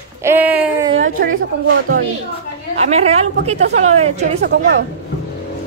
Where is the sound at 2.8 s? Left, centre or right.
Right.